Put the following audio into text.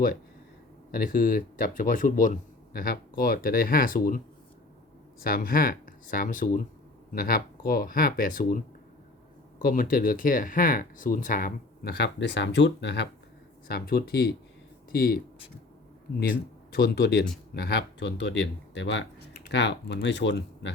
ด้วย อันนี้คือจับเฉพาะชุดบนนะครับ ก็จะได้ 50 35 30 นะครับ ก็ 580 ก็มันจะเหลือแค่ 503 นะครับ ได้ 3 ชุดนะครับ 3 ชุดที่เน้นชนตัวเด่นนะครับ ชนตัวเด่น แต่ว่า 9 มันไม่ชนนะ